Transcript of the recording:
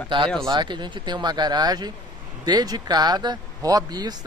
Contato lá que a gente tem uma garagem dedicada, robista.